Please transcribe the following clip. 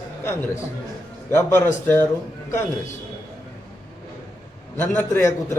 ಕಾಂಗ್ರೆಸ್. ವ್ಯಾಪಾರಸ್ಥ ಯಾರು? ಕಾಂಗ್ರೆಸ್. ನನ್ನ ಹತ್ರ ಯಾಕೆ ಉತ್ತರ?